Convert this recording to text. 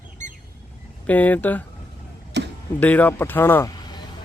Paint Dera Pathana.